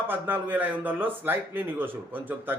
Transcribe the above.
14,500లో slightly negotiable, కొంచెం.